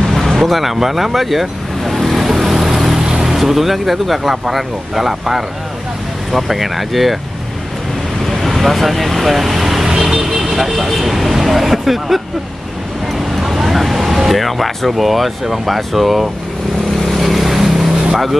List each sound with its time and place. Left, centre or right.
0.2 s vehicle: centre
3.0 s vehicle: centre
3.3 s speech: centre
8.3 s vehicle: centre
13.4 s speech: centre
17.0 s boat: centre